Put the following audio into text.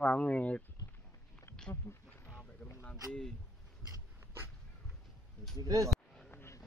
Pamit. Sampai ketemu nanti.